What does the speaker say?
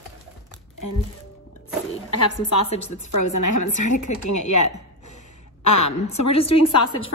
And let's see, I have some sausage that's frozen. I haven't started cooking it yet. So we're just doing sausage for